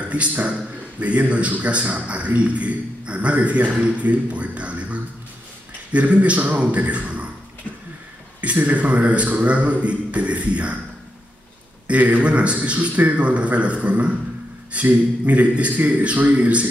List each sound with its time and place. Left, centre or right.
0.1 s a man's voice: right
8.4 s a man's voice: right
11.9 s a man's voice: right